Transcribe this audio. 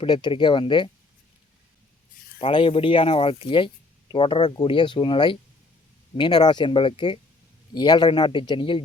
இருப்பிடத்திற்கே வந்து பழையபடியான வாழ்க்கையை தொடரக்கூடிய சூழ்நிலை மீனராசி என்பதற்கு ஏழரை நாட்டு சனியில்.